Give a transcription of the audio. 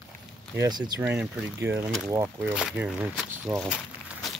Yes, it's raining pretty good. Let me walk way over here and rinse this off.